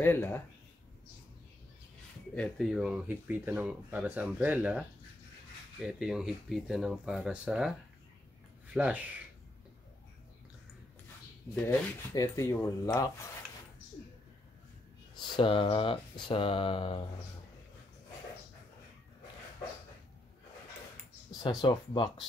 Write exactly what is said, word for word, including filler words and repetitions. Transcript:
Umbrella. Ito yung higpitan ng para sa umbrella. Ito yung higpitan ng para sa flash. Then, ito yung lock sa sa sa softbox.